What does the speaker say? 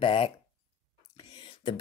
Back. The